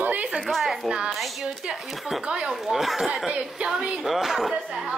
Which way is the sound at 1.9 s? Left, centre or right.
Centre.